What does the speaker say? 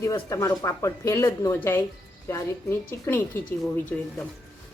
દિવસ તમારો પાપડ ફેલ જ ન જાય. તો આ રીતની ચીકણી ખીચી હોવી જોઈએ એકદમ.